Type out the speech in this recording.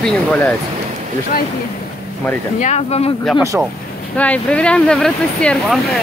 Спиннинг валяется. Или что? Давайте. Смотрите. Я помогу. Я пошел. Давай, проверяем доброту сердца.